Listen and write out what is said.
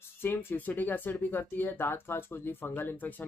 Same fusidic acid भी करती है, दांत खाज खुजली, फंगल इन्फेक्शन।